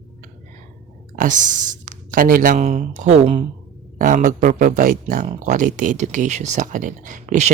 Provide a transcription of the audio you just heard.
As kanilang home na magpo-provide ng quality education sa kanila. Christian.